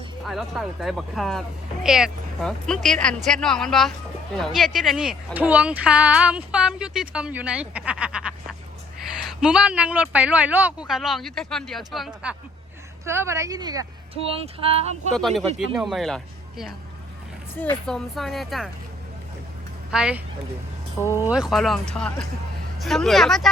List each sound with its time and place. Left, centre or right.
0.3 s a woman's voice: centre
15.1 s a woman's voice: centre
19.9 s a woman's voice: centre
21.2 s a woman's voice: centre